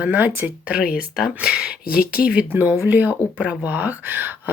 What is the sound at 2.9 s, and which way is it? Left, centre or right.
Speech, right.